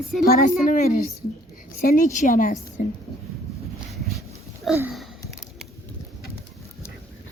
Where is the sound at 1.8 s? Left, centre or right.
Left.